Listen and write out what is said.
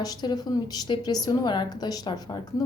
Karşı tarafın müthiş depresyonu var arkadaşlar, farkında.